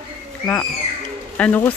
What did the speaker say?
Là, 1,50 euro.